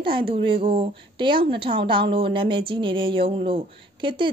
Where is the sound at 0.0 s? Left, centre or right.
Right.